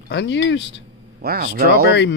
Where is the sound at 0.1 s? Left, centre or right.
Left.